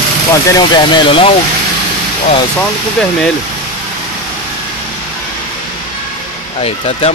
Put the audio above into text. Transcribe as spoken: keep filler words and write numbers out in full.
Pô, não tem nenhum vermelho não? Pô, eu só ando com vermelho. Aí, tem até